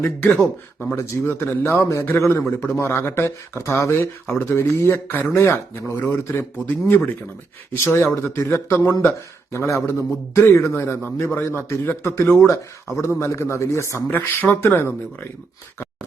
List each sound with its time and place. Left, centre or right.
0.0 s speech: left
0.9 s speech: left
8.0 s speech: left
14.1 s speech: left